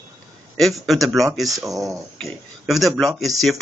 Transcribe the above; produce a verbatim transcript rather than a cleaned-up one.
If, if the block is oh, okay, if the block is safe.